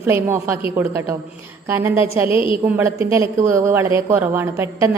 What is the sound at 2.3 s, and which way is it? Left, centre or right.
Speech, left.